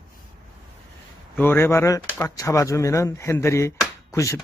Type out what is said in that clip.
요 레바를 꽉 잡아주면은 핸들이 90.